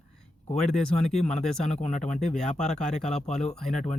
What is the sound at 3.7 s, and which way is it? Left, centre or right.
Speech, left.